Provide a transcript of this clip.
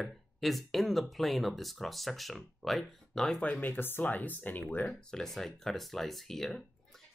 Is in the plane of this cross section, right? Now, if I make a slice anywhere, so let's say I cut a slice here.